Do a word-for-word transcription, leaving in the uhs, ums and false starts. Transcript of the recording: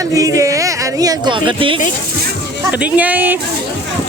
ดีเด้อันนี้ยังก่อกระติก กระติกไง